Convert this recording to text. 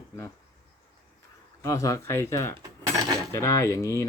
เนาะ ก็สำหรับใครจะอยากจะได้อย่างนี้